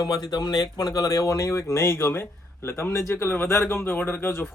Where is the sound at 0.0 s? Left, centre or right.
Left.